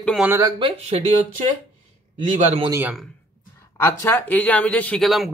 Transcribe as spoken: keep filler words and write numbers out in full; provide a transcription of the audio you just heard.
একটু মনে রাখবে, সেটি হচ্ছে লিভারমোনিয়াম। আচ্ছা, এই যে আমি যে শিখেলাম।